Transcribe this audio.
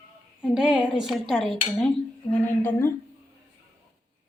എന്റെ റിസൾട്ട് അറിയിക്കണേ എങ്ങനെയുണ്ടെന്ന്.